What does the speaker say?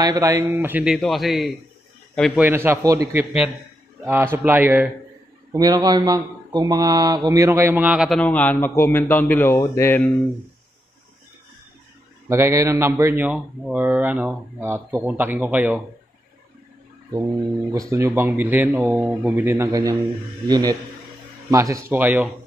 Marami pa tayong machine dito kasi kami po ay nasa food equipment supplier. Kung meron kayong mga katanungan, mag-comment down below, then lagay kayo ng number nyo or ano, at kukontakin ko kayo kung gusto nyo bang bilhin o bumili ng ganyang unit, ma-assist ko kayo.